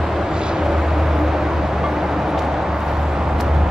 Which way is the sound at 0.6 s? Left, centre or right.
Centre.